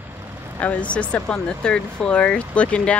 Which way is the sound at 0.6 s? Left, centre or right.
Centre.